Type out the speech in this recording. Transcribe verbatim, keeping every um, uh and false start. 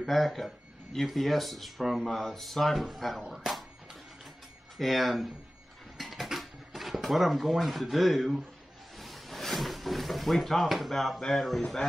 Backup U P S's from uh, CyberPower. And what I'm going to do, we talked about battery backup.